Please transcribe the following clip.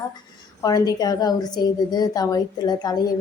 குழந்தைக்காக அவர் செய்தது, தான் வயிற்றுல தலையை.